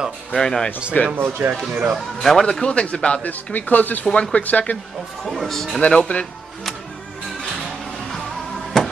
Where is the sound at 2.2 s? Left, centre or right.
Centre.